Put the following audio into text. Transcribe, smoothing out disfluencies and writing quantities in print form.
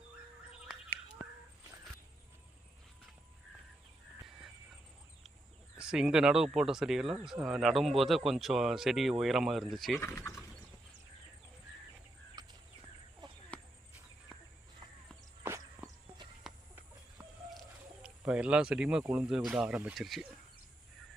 இங்கே நடவு போட்ட செடிகள்லாம் நடும்போது கொஞ்சம் செடி உயரமாக இருந்துச்சு. இப்போ எல்லா செடியுமே கொழுந்து விட ஆரம்பிச்சிருச்சு.